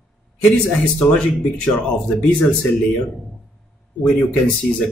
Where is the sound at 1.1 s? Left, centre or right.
Centre.